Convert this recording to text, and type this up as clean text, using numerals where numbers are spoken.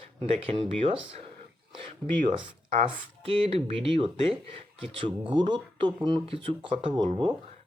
দেখেন বিয়স, আজকের ভিডিওতে কিছু গুরুত্বপূর্ণ কিছু কথা বলবো।